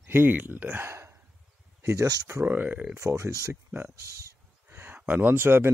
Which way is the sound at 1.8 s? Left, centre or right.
Right.